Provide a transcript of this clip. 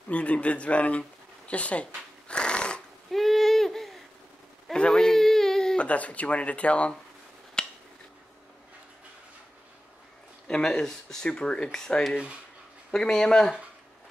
You think that's funny? Just say. Is that what you... But that's what you wanted to tell him? Emma is super excited. Look at me, Emma.